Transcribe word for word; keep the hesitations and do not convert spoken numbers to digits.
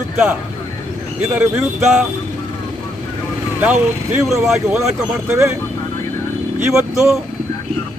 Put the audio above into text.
ವಿರುದ್ಧ ಇದರ ವಿರುದ್ಧ ನಾವು ತೀವ್ರವಾಗಿ ಹೋರಾಟ ಮಾಡ್ತೇವೆ. ಇವತ್ತು.